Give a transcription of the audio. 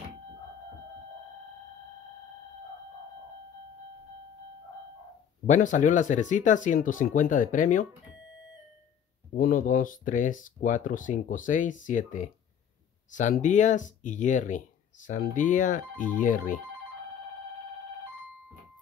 Bueno, salió la cerecita, 150 de premio. 1, 2, 3, 4, 5, 6, 7. Sandías y Jerry. Sandía y Jerry.